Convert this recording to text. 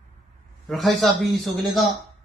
ရခိုင်စာပေဆိုကေလေ့